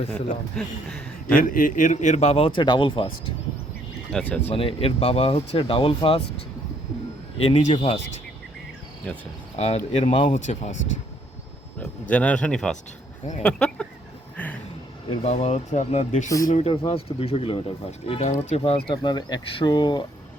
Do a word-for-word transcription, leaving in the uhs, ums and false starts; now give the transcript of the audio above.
এর এ- এর এর বাবা হচ্ছে ডাবল ফার্স্ট। আচ্ছা আচ্ছা। মানে এর বাবা হচ্ছে ডাবল ফার্স্ট, এ নিজে ফার্স্ট। আচ্ছা। আর এর মাও হচ্ছে ফার্স্ট। জেনারেশনই ফার্স্ট। হ্যাঁ, এর বাবা হচ্ছে আপনার দেড়শো কিলোমিটার ফার্স্ট, দুইশো কিলোমিটার ফার্স্ট। এটা হচ্ছে ফার্স্ট আপনার একশো।